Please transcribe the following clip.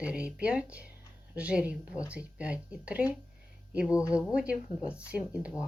4,5, жирів 25,3 і вуглеводів 27,2.